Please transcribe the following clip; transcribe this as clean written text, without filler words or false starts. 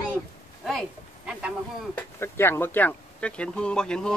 เฮ้ย นั่นตำบักหุ่ง จักแจ้งบ่แจ้ง จักเห็นหุ่งบ่เห็นหุ่ง